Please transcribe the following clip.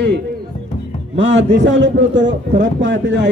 मा दिशा लूपनो तोरप्पा आयता।